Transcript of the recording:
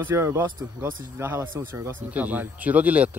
Senhor, eu gosto da relação, senhor, gosto do trabalho. Tirou de letra.